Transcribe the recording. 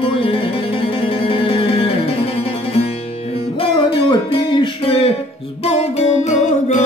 Na njoj piše zbogom draga.